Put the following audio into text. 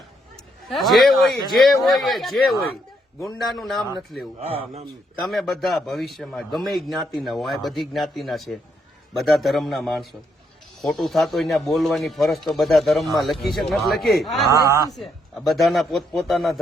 જે હોય, જે હોય, એ જે હોય, ગુંડાનું નામ નથી લેવું. તમે બધા ભવિષ્યમાં ગમે એ જ્ઞાતિના હોય, બધી જ્ઞાતિના છે, બધા ધર્મના માણસો, ખોટું થતું હોય ત્યાં બોલવાની ફરજ તો બધા ધર્મમાં લખી છે કે નથી લખી? આ બધાના પોતપોતાના.